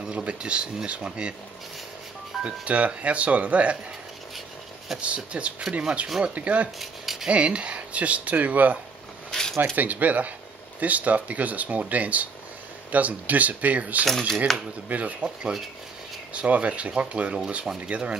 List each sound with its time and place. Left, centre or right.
0.2 s speech: right
2.4 s speech: right
4.9 s speech: right
6.8 s rub: centre
7.2 s speech: right
9.3 s a sound: centre
9.8 s speech: right
14.0 s speech: centre
14.9 s speech: right